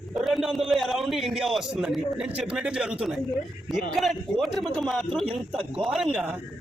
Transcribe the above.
200 around India వస్తుందండి. నేను చెప్పినట్టే జరుగుతున్నాయి. ఇక్కడ కూటమికి మాత్రం ఇంత ఘోరంగా.